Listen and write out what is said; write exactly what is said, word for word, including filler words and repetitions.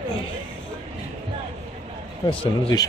Questo non si.